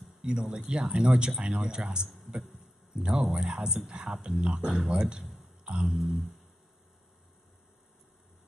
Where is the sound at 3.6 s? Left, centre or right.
Centre.